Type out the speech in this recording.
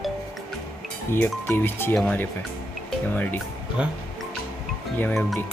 ही एक 23ची MRF आहे, MRD. हां. MFD.